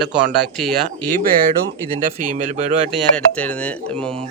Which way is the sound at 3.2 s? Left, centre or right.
Centre.